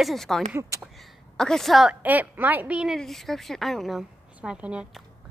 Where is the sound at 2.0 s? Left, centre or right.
Right.